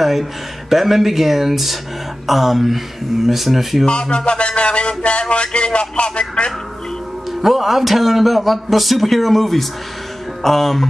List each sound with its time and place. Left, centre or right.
0.0 s a man's voice: centre
3.8 s a sound: left
7.4 s a man's voice: centre